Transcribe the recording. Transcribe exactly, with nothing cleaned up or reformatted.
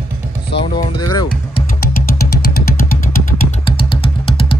Sound wound देख रहे हो।